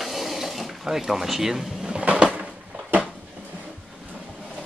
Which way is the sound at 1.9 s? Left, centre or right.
Right.